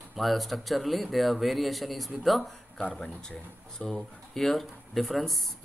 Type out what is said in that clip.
Structurally, their variation is with the carbon chain. So here difference.